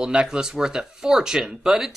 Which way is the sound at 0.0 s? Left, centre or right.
Centre.